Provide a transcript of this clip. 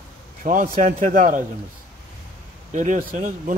Şu an sentede aracımız. Görüyorsunuz. Bunu